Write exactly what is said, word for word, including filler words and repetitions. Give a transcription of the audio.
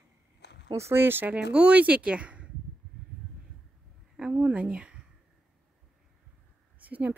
Услышали. Гусики. А вон они. Сегодня.